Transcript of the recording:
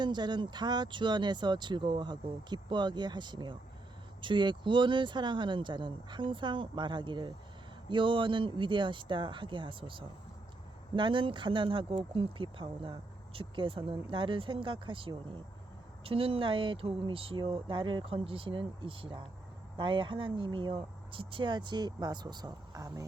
자는 다 주 안에서 즐거워하고 기뻐하게 하시며 주의 구원을 사랑하는 자는 항상 말하기를 여호와는 위대하시다 하게 하소서. 나는 가난하고 궁핍하오나 주께서는 나를 생각하시오니 주는 나의 도움이시요 나를 건지시는 이시라. 나의 하나님이여 지체하지 마소서. 아멘.